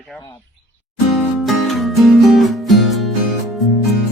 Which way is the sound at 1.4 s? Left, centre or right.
Centre.